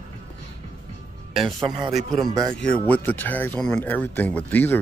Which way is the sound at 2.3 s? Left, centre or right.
Centre.